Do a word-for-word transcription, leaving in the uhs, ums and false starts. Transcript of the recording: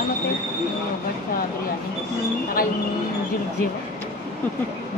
Ano te? Yung yogurt sa biryani. Mm. Saka yung zero zero.